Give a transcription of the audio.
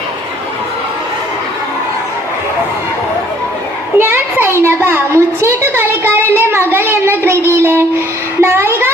ഞാൻ സൈനബ, മുച്ചീട്ടു കളിക്കാരന്റെ മകൾ എന്ന കൃതിയിലെ നായിക.